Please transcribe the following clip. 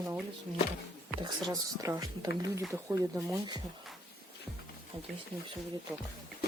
На улицу мне так сразу страшно. Там люди доходят домой еще. Надеюсь, с ним все будет ок.